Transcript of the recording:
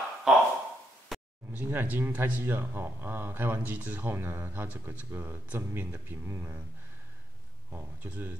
哦。我们现在已经开机了，哦啊，开完机之后呢，它这个正面的屏幕呢，哦，就是。